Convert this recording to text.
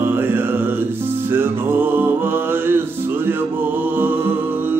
Новой судьбой.